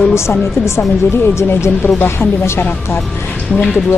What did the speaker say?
Lulusan itu bisa menjadi agen-agen perubahan di masyarakat. Kemudian kedua